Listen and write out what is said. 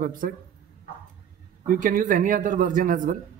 Website. You can use any other version as well.